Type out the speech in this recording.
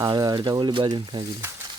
હવે અડધા ઓલી બાજુ ખેંચી લે.